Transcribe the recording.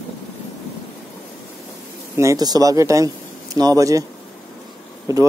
नहीं तो सुबह के टाइम 9 बजे। रोज।